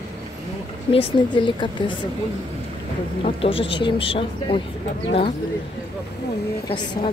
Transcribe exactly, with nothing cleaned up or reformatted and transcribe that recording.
Местный деликатес. А тоже черемша. Ой, да. Рассада.